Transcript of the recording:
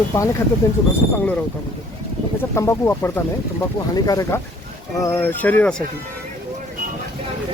पान खातं त्यांचं घसू चांगलं राहता म्हणजे, पण त्याच्यात तंबाखू वापरता नाही. तंबाखू हानिकारक हा शरीरासाठी.